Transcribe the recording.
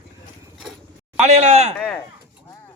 காலையில.